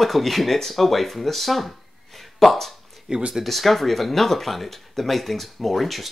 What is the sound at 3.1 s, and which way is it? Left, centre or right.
Speech, right.